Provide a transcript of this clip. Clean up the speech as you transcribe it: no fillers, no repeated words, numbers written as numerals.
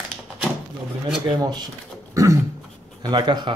Lo primero que vemos en la caja.